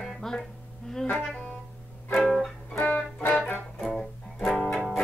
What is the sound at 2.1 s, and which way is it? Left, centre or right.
Music, centre.